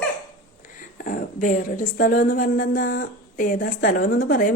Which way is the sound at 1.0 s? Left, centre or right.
Left.